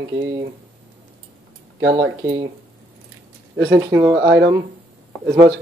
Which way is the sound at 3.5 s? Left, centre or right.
Right.